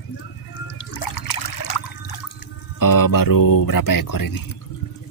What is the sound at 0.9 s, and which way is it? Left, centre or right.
Trickle, left.